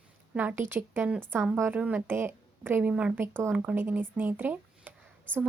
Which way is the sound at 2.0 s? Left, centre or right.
Right.